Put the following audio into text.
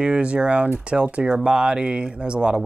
Use your own tilt of your body. There's a lot of